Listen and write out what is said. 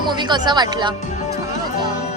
Movie कसा वाटला?